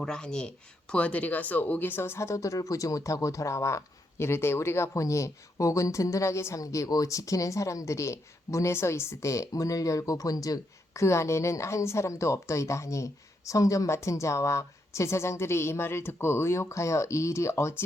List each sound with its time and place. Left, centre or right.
0.0 s speech: centre; by 6.6 s left
6.6 s speech: left